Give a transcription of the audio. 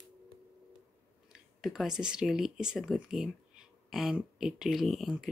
Because this really is a good game and it really encourages.